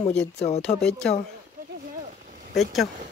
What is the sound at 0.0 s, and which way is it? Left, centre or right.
Speech, left.